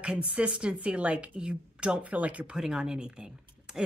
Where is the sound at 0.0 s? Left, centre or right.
Right.